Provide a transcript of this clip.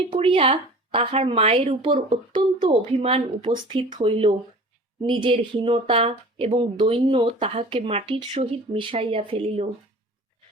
করিয়া তাহার মায়ের উপর অত্যন্ত অভিমান উপস্থিত হইল। নিজের হীনতা এবং দৈন্য তাহাকে মাটির সহিত মিশাইয়া ফেলিল।